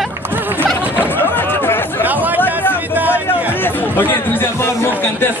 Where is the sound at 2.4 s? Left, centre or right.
Left.